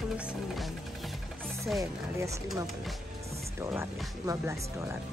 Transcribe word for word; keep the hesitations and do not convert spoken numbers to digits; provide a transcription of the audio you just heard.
Sembilan sen alias lima belas dolar ya, lima belas dolar.